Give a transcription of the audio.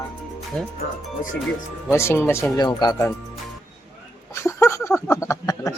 હે? Washing machine લેવું કાકા.